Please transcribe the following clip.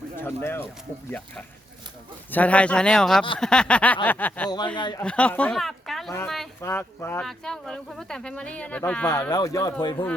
Channel ปุ๊บอยากค่ะ ชาไทย Channel ครับ โอ้ว่าไง สลับกันทำไม ฝากฝาก ฝากช่องลุงพลป้าแตนแฟมิลี่นะ ไม่ต้องฝากแล้วยอดพวยพุ่ง